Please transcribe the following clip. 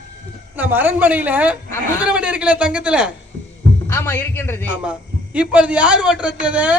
நம்ம அரண்மனையில குதிரை வண்டி இருக்குல்ல தங்கத்துல? ஆமா இருக்கின்றது. ஆமா. இப்பொழுது யார் ஓட்டுறது?